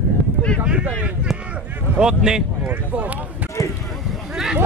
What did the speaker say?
Otni.